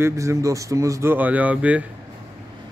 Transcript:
Bizim dostumuzdur Ali abi.